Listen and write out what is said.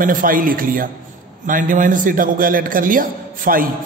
मैंने फाई लिख लिया, 90 माइनस थीटा को क्या लेट कर लिया, फाई।